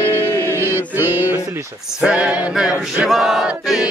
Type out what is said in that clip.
Веселіше. Це не вживати.